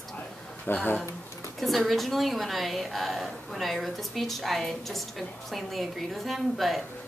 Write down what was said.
Because originally when I wrote the speech, I just plainly agreed with him, but